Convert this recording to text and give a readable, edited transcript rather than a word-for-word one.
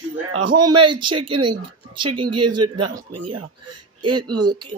A homemade chicken and chicken gizzard dumpling, y'all. It looking.